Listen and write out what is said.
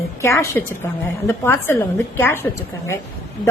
Cash வச்சிருக்காங்க. அந்த பார்சல்ல வந்து கேஷ் வச்சிருக்காங்க.